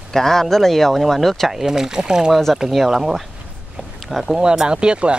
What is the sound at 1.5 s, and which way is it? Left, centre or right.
Speech, centre.